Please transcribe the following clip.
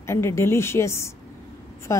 And delicious for.